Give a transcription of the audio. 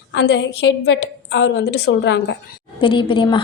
அந்த ஹெட்வெட் அவர் வந்துட்டு சொல்கிறாங்க. பெரிய பெரிய.